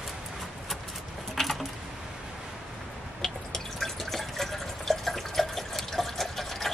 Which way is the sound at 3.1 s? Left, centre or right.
Centre.